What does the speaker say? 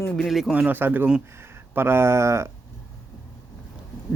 Binili kong ano, sabi kong para.